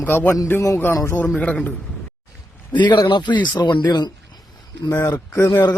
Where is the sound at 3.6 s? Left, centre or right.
Left.